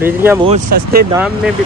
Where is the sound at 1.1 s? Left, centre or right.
Centre.